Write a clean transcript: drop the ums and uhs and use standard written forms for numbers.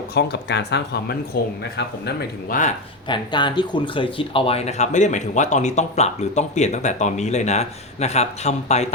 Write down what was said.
ข้องกับการสร้างความมั่นคงนะครับผมนั่นหมายถึงว่าแผนการที่คุณเคยคิดเอาไว้นะครับ ไม่ได้หมายถึงว่าตอนนี้ต้องปรับหรือต้องเปลี่ยนตั้งแต่ตอนนี้เลยนะครับทำไป